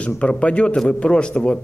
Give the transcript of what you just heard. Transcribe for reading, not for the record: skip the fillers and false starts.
Пропадет, и вы просто вот.